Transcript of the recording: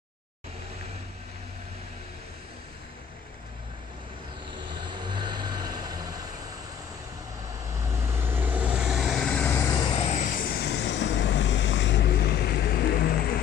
(no speech)